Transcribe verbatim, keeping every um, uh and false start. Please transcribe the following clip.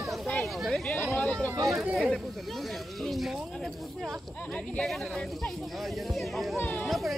Limón y le puse ajo. No, pero